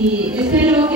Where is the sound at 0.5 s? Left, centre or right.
Centre.